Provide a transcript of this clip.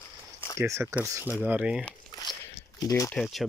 के सकर्स लगा रहे हैं। डेट है।